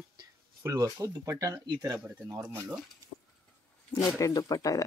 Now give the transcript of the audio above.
Full work dupatta ಈ ತರ ಬರುತ್ತೆ ನಾರ್ಮಲ್. ನೆಟ್ಟೆಡ್ ದುಪ್ಪಟ್ಟ ಇದೆ.